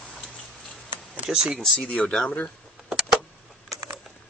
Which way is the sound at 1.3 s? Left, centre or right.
Centre.